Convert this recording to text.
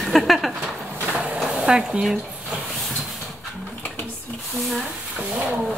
Tak nic. Svítíme.